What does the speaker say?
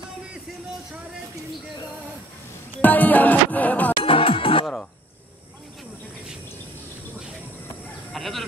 জমি ছিল 3.5 কেদার। করো।